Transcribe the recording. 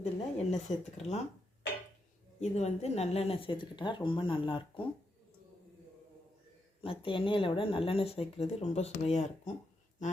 இதில் எண்ணெய் சேர்த்துக்கலாம். இது வந்து நல்லெண்ணெய் சேர்த்துக்கிட்டால் ரொம்ப நல்லாயிருக்கும். மற்ற எண்ணெயில் விட நல்லெண்ணெய் சேர்க்குறது ரொம்ப சுவையாக இருக்கும். நான்.